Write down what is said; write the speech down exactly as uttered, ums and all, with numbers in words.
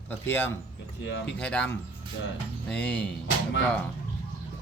กระเทียม กระเทียม พริกไทยด ใช่ ำนี่ หอมมาก แล้วก็